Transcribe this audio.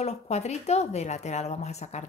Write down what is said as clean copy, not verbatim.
Los cuadritos de la tela los vamos a sacar.